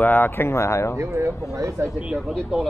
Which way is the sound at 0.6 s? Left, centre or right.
Left.